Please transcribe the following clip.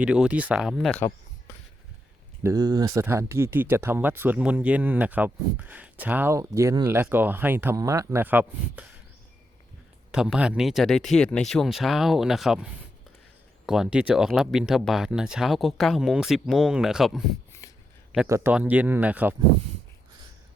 วิดีโอที่ 3 นะครับ หรือสถานที่ที่จะทำวัดสวดมนต์เย็นนะครับ เช้าเย็นและก็ให้ธรรมะนะครับ ธรรมะนี้จะได้เทศในช่วงเช้านะครับ ก่อนที่จะออกรับบิณฑบาตนะเช้าก็9 โมง 10 โมงนะครับ และก็ตอนเย็นนะครับ